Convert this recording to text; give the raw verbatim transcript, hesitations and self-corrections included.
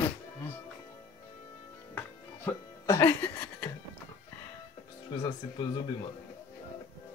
Potrošio sam si po zubima.